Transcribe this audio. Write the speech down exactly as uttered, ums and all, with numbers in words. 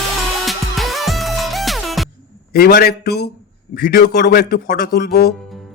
এইবার একটু ভিডিও করব, একটু ফটো তুলবো।